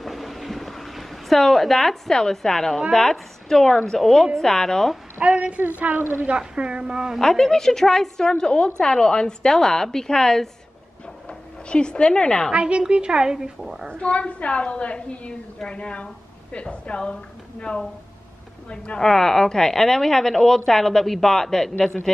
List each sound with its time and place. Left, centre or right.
0.0 s a sound: centre
2.3 s a woman's voice: centre
5.2 s a woman's voice: right
6.3 s a woman's voice: right
7.2 s a woman's voice: centre
12.5 s a woman's voice: right; by 13.8 s centre
13.9 s a woman's voice: left
18.9 s a woman's voice: centre